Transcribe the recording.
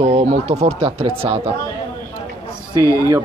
Molto forte e attrezzata. Sì, io